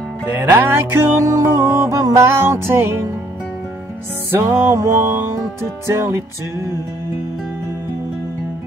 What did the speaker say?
That I could move a mountain, someone to tell it to.